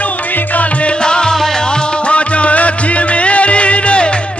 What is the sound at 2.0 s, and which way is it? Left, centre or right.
Music, left.